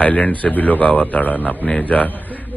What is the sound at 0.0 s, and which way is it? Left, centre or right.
A man's voice, left.